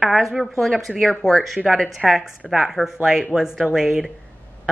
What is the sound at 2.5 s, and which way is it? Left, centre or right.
A woman's voice, centre.